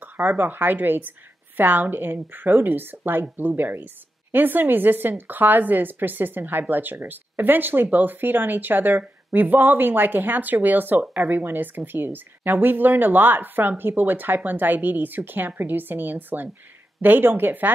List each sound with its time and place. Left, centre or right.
0.0 s speech: right